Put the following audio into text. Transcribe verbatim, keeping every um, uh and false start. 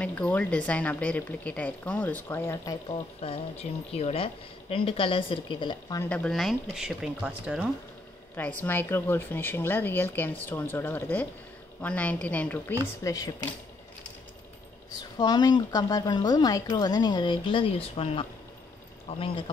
Gold design அப்படியே replicate ஆகிருக்கும். ஒரு square type of ஜிம்கியோட ரெண்டு கலர்ஸ் இருக்குது இதில். One double nine plus shipping cost வரும் price. Micro gold ஃபினிஷிங்கில் real gem ஸ்டோன்ஸோட வருது. One ninety nine rupees plus shipping. Forming compare பண்ணும்போது மைக்ரோ வந்து நீங்கள் ரெகுலர் யூஸ் பண்ணலாம். ஃபார்மிங்கை.